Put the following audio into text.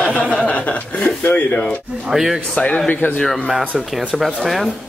No, you don't. Are you excited because you're a massive Cancer Bats fan?